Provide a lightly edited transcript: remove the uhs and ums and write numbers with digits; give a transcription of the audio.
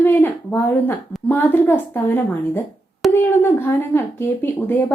വാഴുന്ന മാതൃകാ സ്ഥാനമാണിത്. നീളുന്ന ഗാനങ്ങൾ KP.